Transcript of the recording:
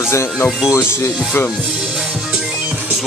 No bullshit, you feel me?